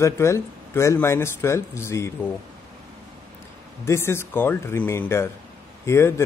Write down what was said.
12, 12 minus 12, 0. This is called remainder. Here the